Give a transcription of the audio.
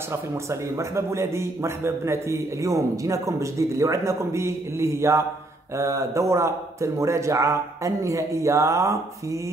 أشرف المرسلين. مرحبا بولادي، مرحبا ببناتي. اليوم جيناكم بجديد اللي وعدناكم به، اللي هي دورة المراجعة النهائية في.